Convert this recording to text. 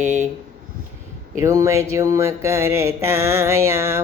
Room ઝુમ કરતા.